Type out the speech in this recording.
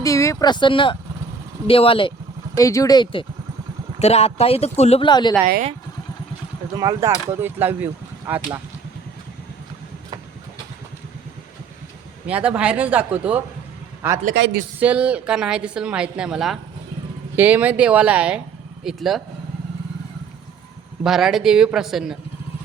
देवी प्रसन्न देवालय एजिवडे इथे. तर आता इथं कुलूप लावलेला आहे, तर तुम्हाला दाखवतो इथला व्ह्यू आतला. मी आता बाहेरनंच दाखवतो, आतलं काय दिसेल का नाही दिसेल माहीत नाही मला. हे मग देवालय आहे इथलं, भराडे देवी प्रसन्न.